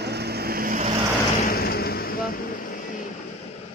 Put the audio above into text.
बहुत ही।